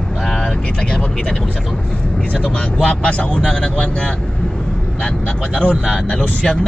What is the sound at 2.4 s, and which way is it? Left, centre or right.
Speech, left.